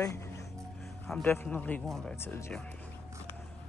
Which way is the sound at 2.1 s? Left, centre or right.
Left.